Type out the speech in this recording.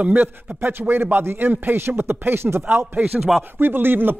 A myth perpetuated by the impatient with the patience of outpatients, while we believe in the